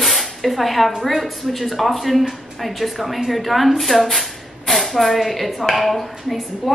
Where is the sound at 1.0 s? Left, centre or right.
Centre.